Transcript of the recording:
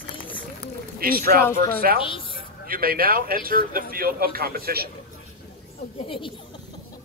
East Stroudsburg South, you may now enter the field of competition.